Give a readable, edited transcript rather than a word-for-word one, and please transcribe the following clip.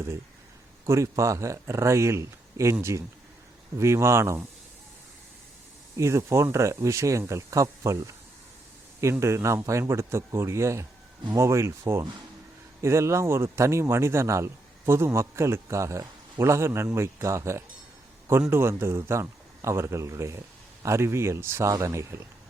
குறிப்பாக ரயில் என்ஜின், விமானம், இது போன்ற விஷயங்கள், கப்பல், இன்று நாம் பயன்படுத்தக்கூடிய மொபைல் ஃபோன், இதெல்லாம் ஒரு தனி மனிதனால் பொது மக்களுக்காக, உலக நன்மைக்காக கொண்டு வந்தது தான் அவர்களுடைய அறிவியல் சாதனைகள்.